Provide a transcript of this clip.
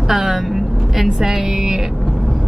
And say,